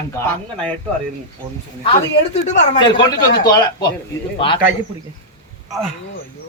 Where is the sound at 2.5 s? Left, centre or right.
Centre.